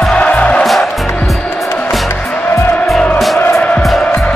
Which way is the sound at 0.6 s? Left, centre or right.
Centre.